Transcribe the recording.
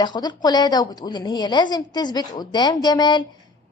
تاخد القلادة وبتقول ان هي لازم تثبت قدام جمال.